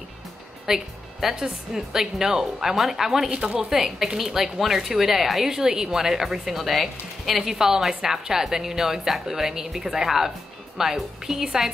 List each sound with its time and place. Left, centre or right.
0.7 s a woman's voice: centre
3.3 s speech: right
3.7 s a woman's voice: centre